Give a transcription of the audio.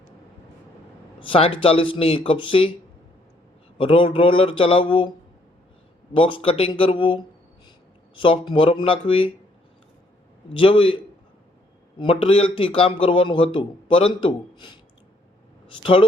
60-40ની કપસી, road roller ચલાવવું, box cutting કરવું, soft મોરમ નાખવી જેવી મટીરિયલથી કામ કરવાનું હતું, પરંતુ સ્થળ.